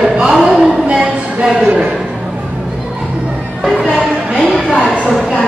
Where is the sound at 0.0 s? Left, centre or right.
Centre.